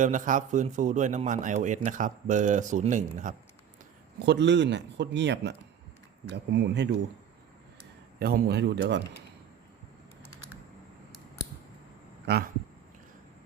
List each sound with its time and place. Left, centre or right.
0.0 s a man's voice: right
4.3 s speech: right
8.2 s speech: right
12.2 s speech: right